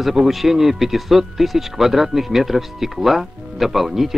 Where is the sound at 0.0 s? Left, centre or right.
Centre.